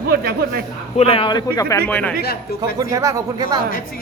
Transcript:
พูดอย่าพูดเลย พูดเลยเอาเลยพูดกับแฟนมวยหน่อย ขอบคุณใครบ้างขอบคุณใครบ้าง FC.